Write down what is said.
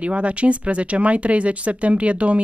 Perioada 15 mai-30 septembrie.